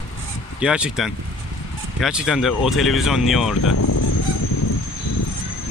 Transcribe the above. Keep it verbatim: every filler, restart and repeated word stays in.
Gerçekten. Gerçekten de o televizyon niye orada?